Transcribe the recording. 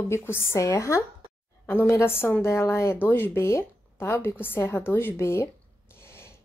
Bico Serra, a numeração dela é 2B, tá? O bico serra 2B.